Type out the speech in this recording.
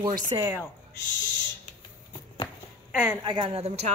For sale. Shh. And I got another